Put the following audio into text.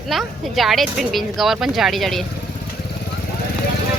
ना, जाडे आहेत पण बीन्स, गवार पण जाडी जाडी आहे.